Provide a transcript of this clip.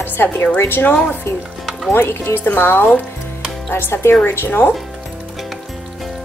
I just have the original. If you want, you could use the mild. I just have the original.